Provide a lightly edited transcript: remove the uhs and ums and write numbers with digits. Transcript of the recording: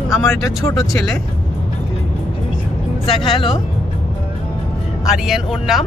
আমার এটা ছোট ছেলে, হ্যালো আরিয়ান ওর নাম।